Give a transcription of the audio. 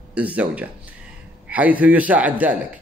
الزوجة، حيث يساعد ذلك.